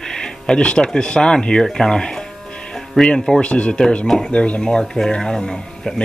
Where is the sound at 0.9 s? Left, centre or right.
Centre.